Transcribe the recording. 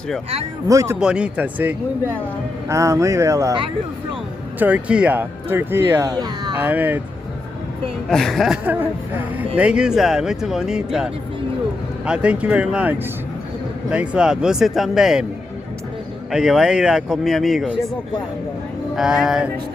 Muito bonita, sí. Muy bella. Ah, muy bella. Are you from? Turquía, Turquía. Evet. Thank you. Ne güzel, muito bonita. Beautiful you. Ah, thank you very much. Thanks a lot. Você também. Ok, voy a ir con mis amigos. Chegou quando? Ah,